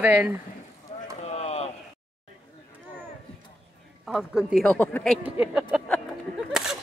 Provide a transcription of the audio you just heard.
Oh, good deal. Thank you.